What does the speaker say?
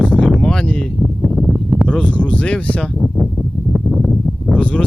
В Германії розгрузився.